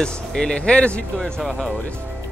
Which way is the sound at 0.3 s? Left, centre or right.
Centre.